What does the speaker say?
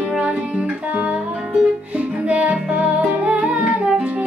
Running down, and therefore energy.